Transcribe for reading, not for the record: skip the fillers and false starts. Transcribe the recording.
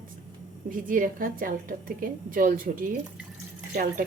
ভিজিয়ে রাখা চালটার থেকে জল ঝরিয়ে চালটা।